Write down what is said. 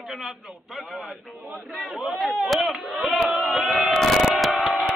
Только на одну, только на одну. О, о, о!